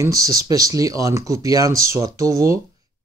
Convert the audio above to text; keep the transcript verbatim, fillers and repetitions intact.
Especially on Kupiansk-Svatovo.